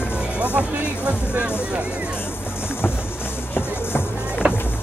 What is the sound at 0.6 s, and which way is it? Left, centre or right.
Music, right.